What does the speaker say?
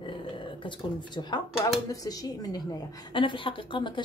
كتكون مفتوحة. وعاود نفس الشيء من هنايا. أنا في الحقيقة ما.